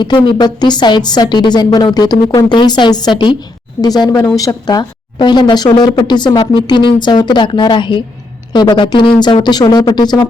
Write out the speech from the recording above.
इथे मी 32 साईजसाठी डिझाईन बनवते. तुम्ही कोणत्याही साईजसाठी डिझाईन बनवू शकता. पहिल्यांदा शोल्डर पट्टीचं माप मी 3 इंचावरती टाकणार आहे. हे बघा, 3 इंचावरती शोल्डर पट्टीचं माप.